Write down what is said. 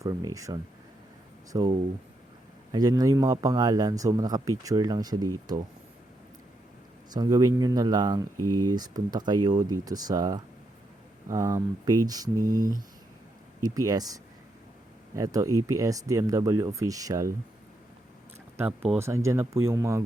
Information. So, andyan na yung mga pangalan. So, naka-picture lang siya dito. So, ang gawin nyo na lang is punta kayo dito sa page ni EPS. Ito, EPS DMW Official. Tapos, andyan na po yung mga